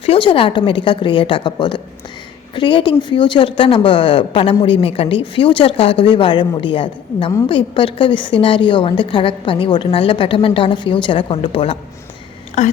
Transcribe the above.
Future ஆட்டோமேட்டிக்காக create ஆக போகுது. க்ரியேட்டிங் ஃப்யூச்சர் தான் நம்ம பண்ண முடியுமே கண்டி ஃப்யூச்சருக்காகவே வாழ முடியாது. நம்ம இப்போ இருக்க சினாரியோ வந்து கரெக்ட் பண்ணி ஒரு நல்ல பெட்டர்மெண்ட்டான ஃப்யூச்சரை கொண்டு போகலாம்.